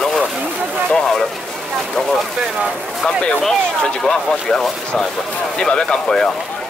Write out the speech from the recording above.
拢好，都好了，拢好。干贝有，剩一寡，我是爱三个，你嘛欲干贝啊？